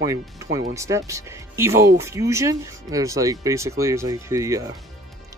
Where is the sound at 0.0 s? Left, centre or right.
Centre.